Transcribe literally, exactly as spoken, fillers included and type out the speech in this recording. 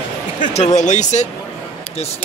To release it, just